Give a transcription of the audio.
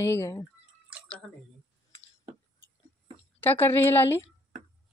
नहीं गए। क्या कर रही है लाली?